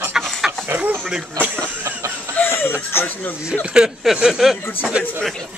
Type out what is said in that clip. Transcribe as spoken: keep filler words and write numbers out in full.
That was pretty good. The expression was neat. You could see the expression.